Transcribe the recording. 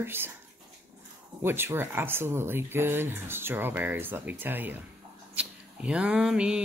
Which were absolutely good strawberries, let me tell you. Yummy.